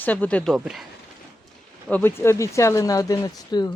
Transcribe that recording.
Все буде добре. Обіцяли на 11.